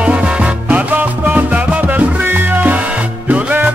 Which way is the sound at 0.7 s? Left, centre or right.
Right.